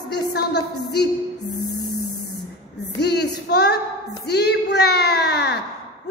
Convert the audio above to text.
The sound of Z? Z. Z is for zebra.